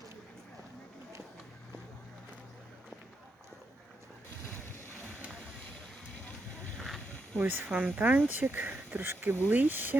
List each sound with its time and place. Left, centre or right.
6.7 s a sound: centre
7.3 s speech: right
7.7 s speech: right
9.0 s speech: right